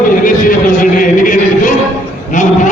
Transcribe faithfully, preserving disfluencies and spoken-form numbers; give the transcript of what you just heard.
NSUI ప్రెసిడెంట్గా ఎన్నికైనందుకు నాకు.